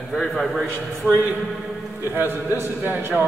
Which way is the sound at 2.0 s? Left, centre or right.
Right.